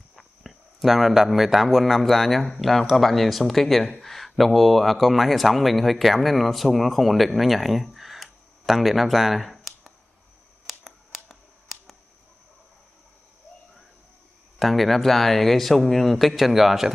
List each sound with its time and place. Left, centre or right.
0.1 s speech: centre
10.7 s a sound: centre
14.6 s speech: centre